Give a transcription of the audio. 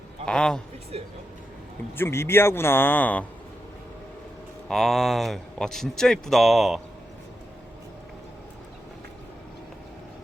아, 좀 미비하구나. 아, 와, 진짜 이쁘다.